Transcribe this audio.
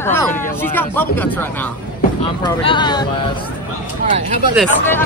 No, she's got bubble guts right now. I'm probably going to get last. All right, how about this?